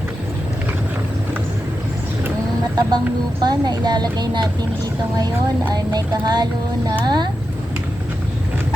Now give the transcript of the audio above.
Yung matabang lupa na ilalagay natin dito ngayon ay may kahalo na.